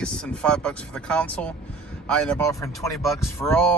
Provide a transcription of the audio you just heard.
And $5 for the console. I ended up offering 20 bucks for all.